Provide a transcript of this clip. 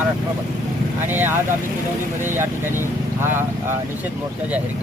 महाराष्ट्रामध्ये. आणि आज आम्ही किन्हवलीमध्ये या ठिकाणी हा निषेध मोर्चा जाहीर केला.